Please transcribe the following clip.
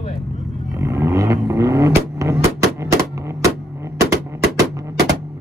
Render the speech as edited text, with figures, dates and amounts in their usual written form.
Away.